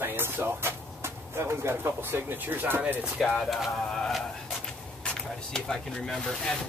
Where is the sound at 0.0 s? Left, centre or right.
Right.